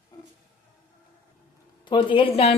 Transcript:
थ्व एकदम।